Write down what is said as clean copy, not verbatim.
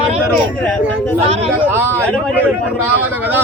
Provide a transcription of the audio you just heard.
ఇప్పుడు రావాలి కదా.